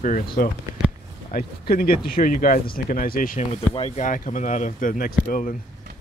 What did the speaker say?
Experience. So I couldn't get to show you guys the synchronization with the white guy coming out of the next building.